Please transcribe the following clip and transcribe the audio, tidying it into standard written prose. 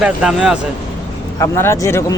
বেশ দামেও আছে। আপনারা যেরকম।